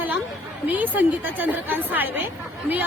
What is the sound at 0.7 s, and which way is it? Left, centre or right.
A woman's voice, right.